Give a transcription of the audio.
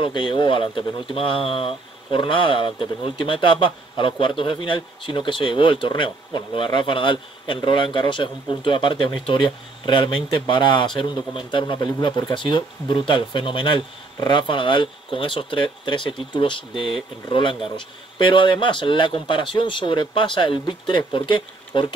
Que llegó a la antepenúltima jornada, a la antepenúltima etapa, a los cuartos de final, sino que se llevó el torneo. Bueno, lo de Rafa Nadal en Roland Garros es un punto de aparte, es una historia realmente para hacer un documental, una película, porque ha sido brutal, fenomenal Rafa Nadal con esos 13 títulos de Roland Garros. Pero además la comparación sobrepasa el Big 3. ¿Por qué? Porque